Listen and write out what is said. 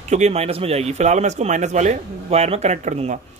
क्योंकि ये माइनस में जाएगी। फिलहाल मैं इसको माइनस वाले वायर में कनेक्ट कर दूंगा।